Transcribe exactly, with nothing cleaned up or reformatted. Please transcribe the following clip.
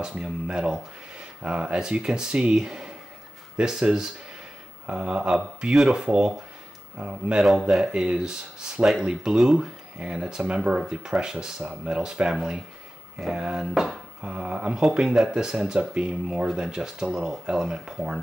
Osmium metal. Uh, as you can see, this is uh, a beautiful uh, metal that is slightly blue, and it's a member of the precious uh, metals family. And uh, I'm hoping that this ends up being more than just a little element porn.